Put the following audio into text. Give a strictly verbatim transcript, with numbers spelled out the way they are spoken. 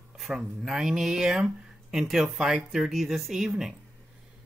From nine A M until five thirty this evening.